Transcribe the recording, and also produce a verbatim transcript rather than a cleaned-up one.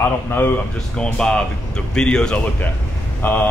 I don't know. I'm just going by the, the videos I looked at. Uh,